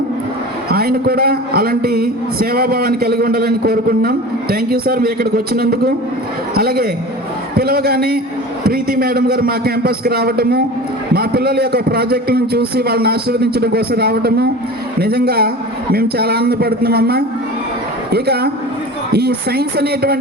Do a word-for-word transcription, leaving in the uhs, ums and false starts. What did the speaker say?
ఆయన కూడా అలాంటి సేవాభావాన్ని కలిగి ఉండాలని కోరుకుంటున్నాం. Thank you sir, మీరు ఇక్కడికి వచ్చినందుకు. అలాగే పిలవగానే ప్రీతి మేడం గారు మా క్యాంపస్కి రావటము, మా పిల్లల యొక్క ప్రాజెక్టులను చూసి వాళ్ళని ఆశీర్వదించడం కోసం రావటము నిజంగా మేము చాలా ఆనందపడుతున్నామమ్మా. ఇక ఈ సైన్స్ అనేటువంటి.